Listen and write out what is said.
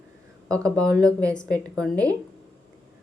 ఒక బౌల్లోకి వేసి పెట్టుకోండి.